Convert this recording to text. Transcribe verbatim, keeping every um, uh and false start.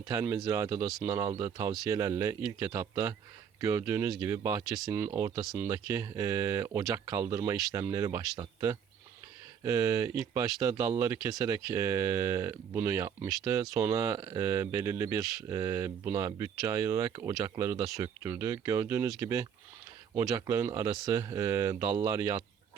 Terme Ziraat Odası'ndan aldığı tavsiyelerle ilk etapta gördüğünüz gibi bahçesinin ortasındaki e, ocak kaldırma işlemleri başlattı. E, ilk başta dalları keserek e, bunu yapmıştı. Sonra e, belirli bir e, buna bütçe ayırarak ocakları da söktürdü. Gördüğünüz gibi ocakların arası e, dallar yattı.